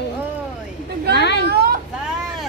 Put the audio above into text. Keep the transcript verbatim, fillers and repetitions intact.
Oy. Nay. Sir.